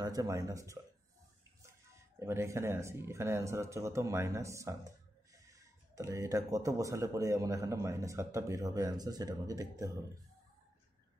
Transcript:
হচ্ছে -6। এবার এখানে আসি, এখানে অ্যান্সার হচ্ছে কত? -7। তাহলে এটা কত বসালে পরে আমার এখানে -7টা বের হবে অ্যান্সার, সেটা আমাকে দেখতে হবে।